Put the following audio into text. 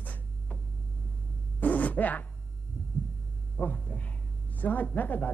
Ya. Oh be. Saat ne kadar?